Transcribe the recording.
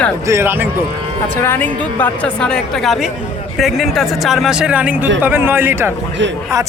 জি, running দুধ। আচ্ছা, running দুধ, বাচ্চা ছাড়া একটা গাভী, প্রেগনেন্ট আছে 4 মাসের, রানিং দুধ পাবেন 9 লিটার। জি। আচ্ছা।